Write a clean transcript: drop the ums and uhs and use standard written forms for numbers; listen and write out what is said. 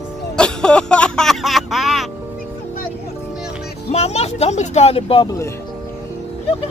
My stomach started bubbling.